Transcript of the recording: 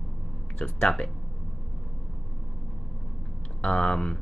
So stop it.